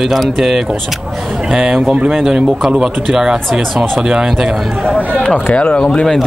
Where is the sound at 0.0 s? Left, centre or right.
Centre.